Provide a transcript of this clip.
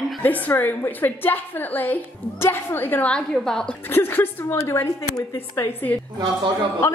This room, which we're definitely, definitely going to argue about because Chris doesn't want to do anything with this space here. No, I told you.